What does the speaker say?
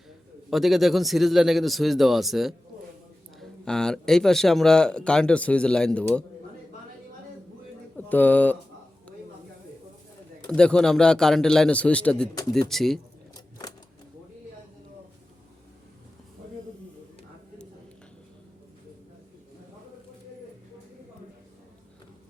ওদিকে দেখুন সিরিজ লাইনে কিন্তু সুইচ দেওয়া আছে, আর এই পাশে আমরা কারেন্টের সুইচের লাইন দেবো। তো দেখুন আমরা কারেন্টের লাইনে সুইচটা দিচ্ছি।